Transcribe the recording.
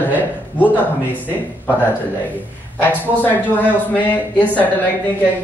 है वो तक हमें इससे पता चल जाएगी। एक्सपोसैट जो है उसमें इस सैटेलाइट ने क्या